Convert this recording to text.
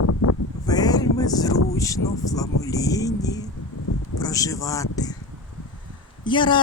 Вельми зручно в Фламуліні проживати. Я